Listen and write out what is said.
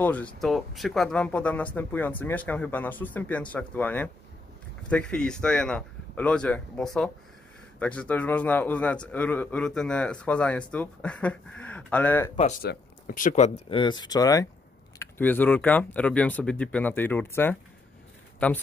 Tworzyć. To przykład wam podam następujący. Mieszkam chyba na szóstym piętrze aktualnie. W tej chwili stoję na lodzie boso. Także to już można uznać rutynę schładzanie stóp. Ale patrzcie, przykład z wczoraj. Tu jest rurka, robiłem sobie dipy na tej rurce. Tam